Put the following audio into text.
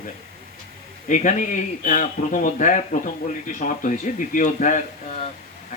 এখানে এই প্রথম অধ্যায়ের প্রথম বলিটি সমাপ্ত হয়েছে। দ্বিতীয় অধ্যায়ের।